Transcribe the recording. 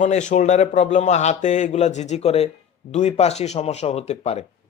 এই শোল্ডারে প্রবলেম, হাতে এগুলা ঝিঝি করে, দুই পাশেই সমস্যা হতে পারে।